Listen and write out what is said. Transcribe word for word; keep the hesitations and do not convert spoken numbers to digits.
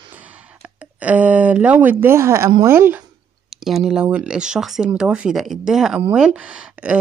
آه لو اداها أموال، يعني لو الشخص المتوفي ده اداها أموال.